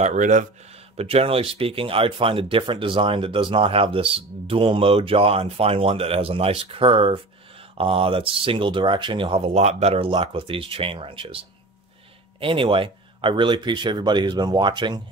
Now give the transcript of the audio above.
Got rid of. But generally speaking, I'd find a different design that does not have this dual mode jaw and find one that has a nice curve that's single direction. You'll have a lot better luck with these chain wrenches. Anyway, I really appreciate everybody who's been watching.